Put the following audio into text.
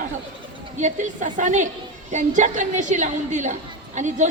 येथील ससाने त्यांच्या कन्येशी लावून दिला आणि जो.